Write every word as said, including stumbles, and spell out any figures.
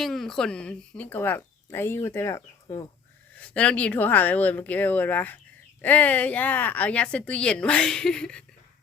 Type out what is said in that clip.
คนนี่ก็แบบได้อยู่แต่แบบโอ้ แล้วน้องดีมโทรหาแม่เวิร์นเมื่อกี้แม่เวิร์นว่าเอ้ยย่าเอายัดใส่ตู้เย็นไว้